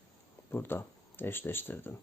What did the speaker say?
Burada eşleştirdim.